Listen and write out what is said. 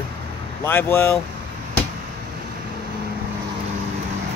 Live well.